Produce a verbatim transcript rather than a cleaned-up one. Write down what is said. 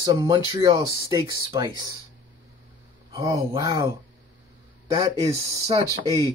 Some Montreal steak spice. Oh, wow. That is such a